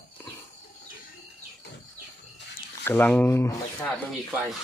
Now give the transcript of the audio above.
กำลัง ธรรมชาติไม่มีไฟ